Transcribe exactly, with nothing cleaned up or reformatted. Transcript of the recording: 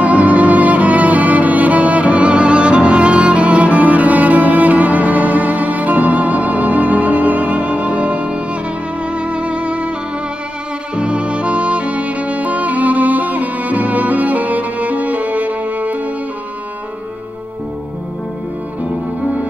(no speech)